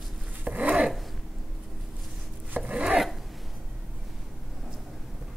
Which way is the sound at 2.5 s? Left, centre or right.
Right.